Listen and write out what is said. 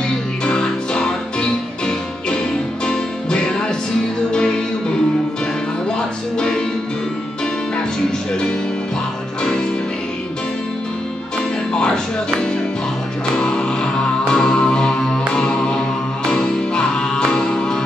Really not sorry. When I see the way you move and I watch the way you move, perhaps you should apologize to me. And Marcia should apologize.